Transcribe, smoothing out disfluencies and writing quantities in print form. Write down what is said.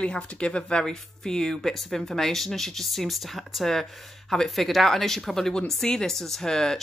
Have to give her very few bits of information and she just seems to have it figured out. I know she probably wouldn't see this as her.